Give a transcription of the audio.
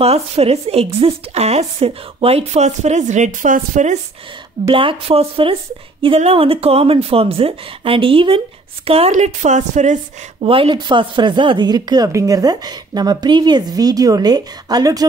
Phosphorus exist as white phosphorus, red phosphorus, black phosphorus, இதெல்லாம் வந்து common forms. And even scarlet phosphorus, violet பாஸ்பரஸாக அது இருக்குது அப்படிங்கிறத நம்ம ப்ரீவியஸ் வீடியோலே.